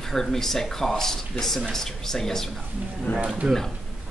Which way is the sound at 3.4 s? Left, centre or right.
Centre.